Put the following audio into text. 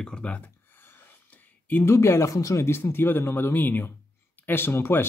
Ricordate. Indubbia è la funzione distintiva del nome dominio. Esso non può essere